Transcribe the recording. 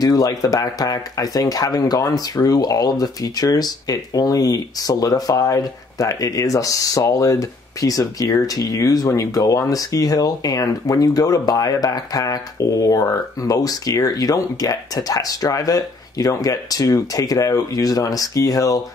Do like the BakPak. I think having gone through all of the features, it only solidified that it is a solid piece of gear to use when you go on the ski hill. And when you go to buy a backpack or most gear, you don't get to test drive it. You don't get to take it out, use it on a ski hill.